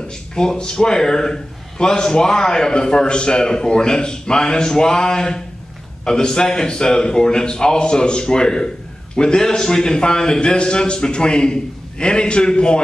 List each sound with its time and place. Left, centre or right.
0.3 s a man's voice: centre